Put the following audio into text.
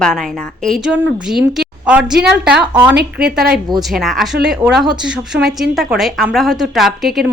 বানায় না। এই জন্য ড্রিম কেক অরিজিনালটা অনেক ক্রেতারাই বোঝে না। আসলে ওরা হচ্ছে সবসময় চিন্তা করে আমরা হয়তো টাব কেকের।